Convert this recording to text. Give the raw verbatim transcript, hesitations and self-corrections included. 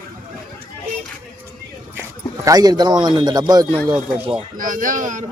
காய்கறி தானே வாங்க, இந்த டப்பா எடுத்துன்னு வந்து இப்போ. நான் தான்.